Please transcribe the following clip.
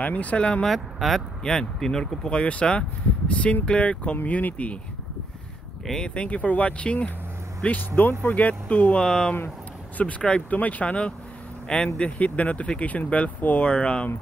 Maraming salamat at yan, tinur ko po kayo sa Sinclair Community. Okay, thank you for watching. Please don't forget to subscribe to my channel and hit the notification bell for